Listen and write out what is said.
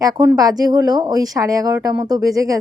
এখন বাজে হলো ওই 11:30 মতো বেজে গেছে।